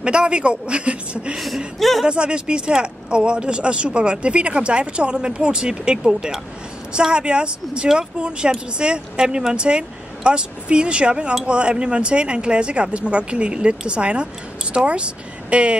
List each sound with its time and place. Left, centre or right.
0.0 s speech: right
1.3 s speech: centre
2.0 s speech: right